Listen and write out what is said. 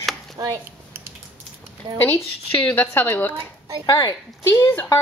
Right. And each shoe, that's how they look. All right, these are